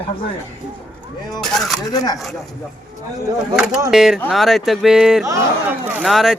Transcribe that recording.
নারায় তাকবীর, নারায়।